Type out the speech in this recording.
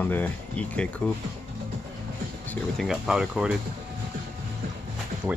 On the EK Coupe, see everything got powder coated.